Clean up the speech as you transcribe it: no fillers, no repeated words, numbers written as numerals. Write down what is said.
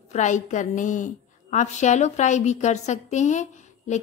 Fry करने। आप shallow fry भी कर सकते हैं, लेकिन।